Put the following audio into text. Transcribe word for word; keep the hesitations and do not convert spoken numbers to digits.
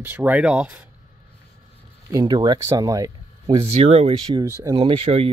Right off in direct sunlight with zero issues. And let me show you.